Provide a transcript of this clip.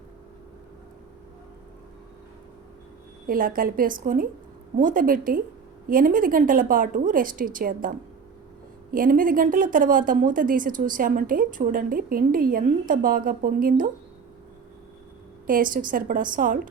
ఇలా కలిపేసుకొని మూత పెట్టి 8 గంటల పాటు రెస్ట్ ఇచ్చేద్దాం. 8 గంటల తర్వాత మూత తీసి చూసామంటే చూడండి పిండి ఎంత బాగా పొంగిందో. టేస్ట్కి సరిపడా సాల్ట్.